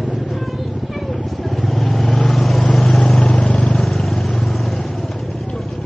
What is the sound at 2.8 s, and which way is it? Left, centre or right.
Vehicle, left.